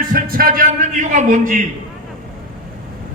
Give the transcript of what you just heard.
설치하지 않는 이유가 뭔지.